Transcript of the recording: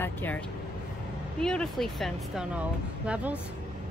Backyard. Beautifully fenced on all levels.